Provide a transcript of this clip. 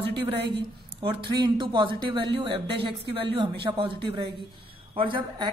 Positive रहेगी और 3 into positive value f dash x की वैल्यू हमेशा पॉजिटिव रहेगी। और जब